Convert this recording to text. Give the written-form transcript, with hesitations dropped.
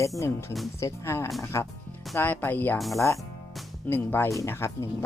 ต1ถึงเซต5นะครับ ได้ไปอย่างละ 1 ใบนะครับ1